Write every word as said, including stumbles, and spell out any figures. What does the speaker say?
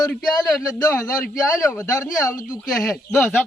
રૂપિયા આલ્યો એટલે દસ હજાર રૂપિયા આલ્યો, વધારે નહીં આલું. તું કે હે દસ હજાર.